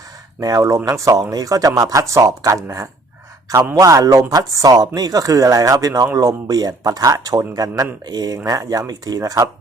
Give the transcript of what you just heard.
แนวลมทั้งสองนี้ก็จะมาพัดสอบกันนะฮะ คำว่าลมพัดสอบนี่ก็คืออะไรครับพี่น้องลมเบียดปะทะชนกันนั่นเองนะย้ำอีกทีนะครับ